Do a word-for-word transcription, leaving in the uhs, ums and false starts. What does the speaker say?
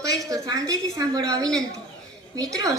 કહીશ, તો શાંતિથી સાંભળવા વિનંતી. મિત્રો.